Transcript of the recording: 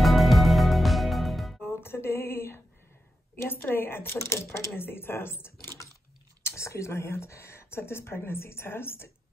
So yesterday I took this pregnancy test. Excuse my hands. I took this pregnancy test.